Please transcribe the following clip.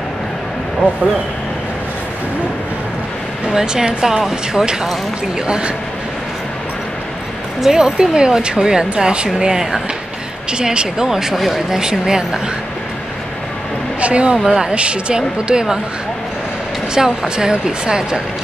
哦，回来。我们现在到球场里了，没有，并没有球员在训练呀。之前谁跟我说有人在训练的？是因为我们来的时间不对吗？下午好像有比赛这里。